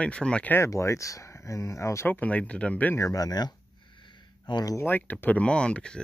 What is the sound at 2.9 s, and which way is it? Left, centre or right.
Speech, left.